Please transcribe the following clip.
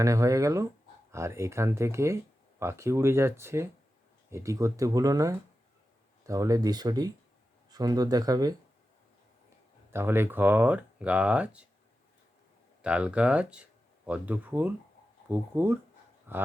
এখানে হয়ে গেল। আর এখান থেকে পাখি উড়ে যাচ্ছে, এটি করতে ভুলো না, তাহলে দৃশ্যটি সুন্দর দেখাবে। তাহলে ঘর, গাছ, তাল গাছ, পদ্মফুল, পুকুর।